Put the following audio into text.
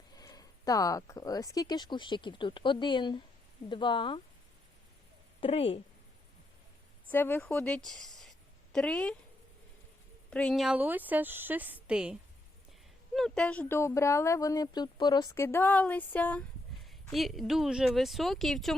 Так, скільки ж кущиків тут? Один, два, три. Це виходить три, прийнялося з шести. Ну, теж добре, але вони тут порозкидалися і дуже високі. І в цьому